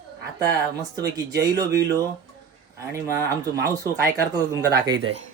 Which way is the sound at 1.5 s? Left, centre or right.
Centre.